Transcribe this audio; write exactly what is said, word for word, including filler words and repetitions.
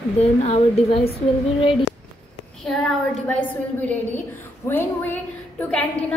Then our device will be ready. Here our device will be ready. When we took antenna.